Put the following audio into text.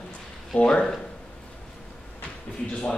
Or if you just want